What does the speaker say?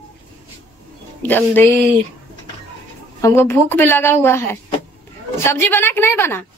जल्दी, हमको भूख भी लगा हुआ है। सब्जी बना कि नहीं बना?